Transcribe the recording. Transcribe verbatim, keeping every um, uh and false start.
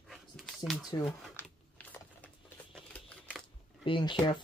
Doesn't seem to being careful.